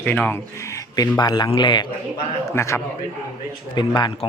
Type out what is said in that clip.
พี่น้องเป็นบ้านหลังแรก นะครับ เป็นบ้านของ